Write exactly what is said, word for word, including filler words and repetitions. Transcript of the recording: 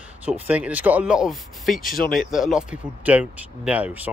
sort of thing, and it's got a lot of features on it that a lot of people don't know. So